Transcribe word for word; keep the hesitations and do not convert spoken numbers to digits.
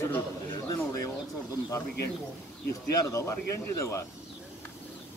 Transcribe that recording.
Ben oraya oturdum tabii, genç, ihtiyar da var, genci de var.